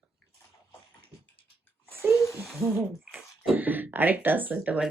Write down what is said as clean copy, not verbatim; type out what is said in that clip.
See? আরেকটা আছে, এটা।